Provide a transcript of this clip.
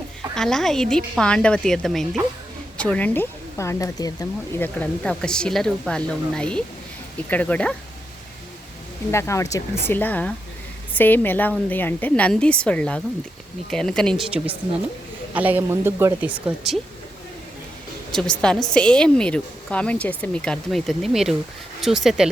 అలా ఇది పాండవ తీర్థమైంది. చూడండి పాండవ తీర్థము. ఇది అక్కడంతా ఒక శిల రూపాల్లో ఉన్నాయి. ఇక్కడ కూడా ఇందాక ఆవిడ చెప్పిన శిల సేమ్ ఎలా ఉంది అంటే నందీశ్వరులాగా ఉంది. మీకు వెనక నుంచి చూపిస్తున్నాను, అలాగే ముందుకు కూడా తీసుకొచ్చి చూపిస్తాను. సేమ్ మీరు కామెంట్ చేస్తే మీకు అర్థమవుతుంది, మీరు చూస్తే తెలుస్తుంది.